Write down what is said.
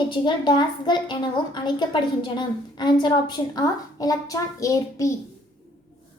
ஏற்றிகள் டேஸ்கள் எனவும் அழைக்கப்படுகின்றன. Answer option ஆ, electron ஏற்பி.